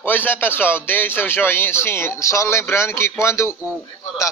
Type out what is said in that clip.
Pois é, pessoal, dê seu joinha. Sim, só lembrando que quando tá